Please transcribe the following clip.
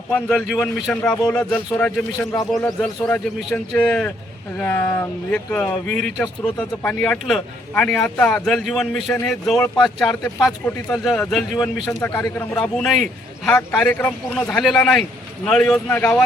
आपण जलजीवन मिशन राबवलं, जलस्वराज्य मिशन राबवलं. जलस्वराज्य मिशनचे एक विहिरीच्या स्रोताचं पाणी आटलं आणि आता जलजीवन मिशन हे जवळपास 4 ते 5 कोटीचा जलजीवन मिशनचा कार्यक्रम राबवूनही हा कार्यक्रम पूर्ण झालेला नाही. नळ योजना गावात.